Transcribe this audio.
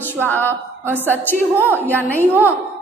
सच्ची हो या नहीं हो।